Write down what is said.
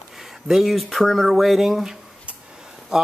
They use perimeter weighting.